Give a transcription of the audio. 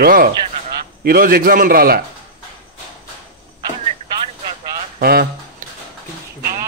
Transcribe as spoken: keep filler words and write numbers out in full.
ఈరోజు ఎగ్జామ్ అని రాలా? ఆ.